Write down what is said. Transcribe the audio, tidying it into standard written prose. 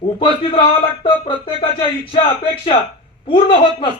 उपस्थित राहावं लागतं. प्रत्येकाच्या इच्छा अपेक्षा पूर्ण होत नसतात.